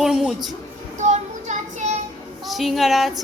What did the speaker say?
তরমুজ। তরমুজ আছে, সিঙ্গারা আছে।